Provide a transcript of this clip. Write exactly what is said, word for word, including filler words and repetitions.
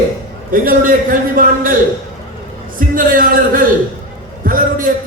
எங்களுடைய கல்விமான்கள், சிந்தனையாளர்கள் பலருடைய.